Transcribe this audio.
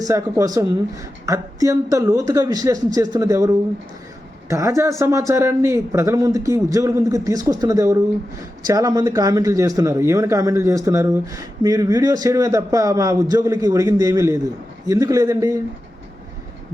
శాఖ కోసం అత్యంత లోతుగా విశ్లేషణ చేస్తున్నది ఎవరు? తాజా సమాచారాన్ని ప్రజల ముందుకి, ఉద్యోగుల ముందుకు తీసుకొస్తున్నది ఎవరు? చాలామంది కామెంట్లు చేస్తున్నారు. ఏమని కామెంట్లు చేస్తున్నారు? మీరు వీడియోస్ చేయడమే తప్ప మా ఉద్యోగులకి ఒరిగింది ఏమీ లేదు. ఎందుకు లేదండి?